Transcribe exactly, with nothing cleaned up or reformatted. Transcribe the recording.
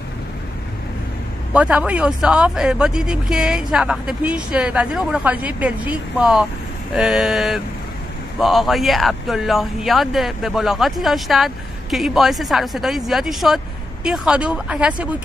با تمام اوصاف ما دیدیم که چند وقت پیش وزیر امور خارجه بلژیک با با آقای عبداللهیان به ملاقاتی داشتند که این باعث سر و صدای زیادی شد. این خانم کسی بود.